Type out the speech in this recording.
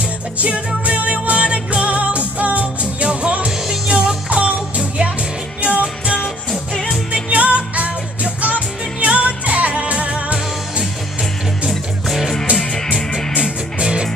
But you don't really wanna go. You're hot and you're cold, you're yes and you're no, you're in and you're out, you're up and you're down.